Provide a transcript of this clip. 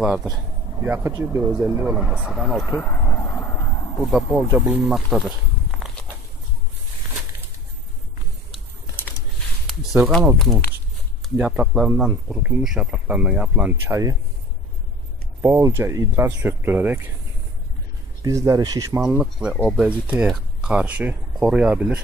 Vardır. Yakıcı bir özelliği olan ısırgan otu burada bolca bulunmaktadır. Isırgan otunun yapraklarından, kurutulmuş yapraklarından yapılan çayı bolca idrar söktürerek bizleri şişmanlık ve obeziteye karşı koruyabilir.